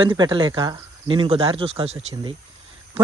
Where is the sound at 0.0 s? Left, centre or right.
Centre.